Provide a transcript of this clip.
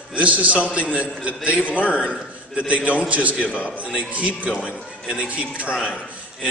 This is something that they've learned, that they don't just give up, and they keep going, and they keep trying.